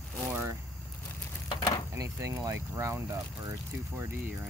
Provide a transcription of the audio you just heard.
or anything like Roundup or 2,4-D or